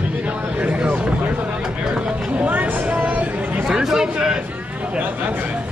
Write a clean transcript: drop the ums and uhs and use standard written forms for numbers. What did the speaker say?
Seriously? Yeah.